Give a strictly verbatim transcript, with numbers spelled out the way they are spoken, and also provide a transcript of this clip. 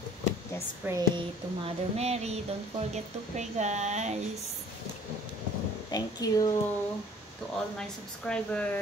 Just pray to Mother Mary. Don't forget to pray, guys. Thank you to all my subscribers.